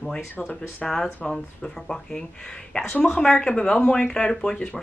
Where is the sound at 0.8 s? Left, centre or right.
Centre.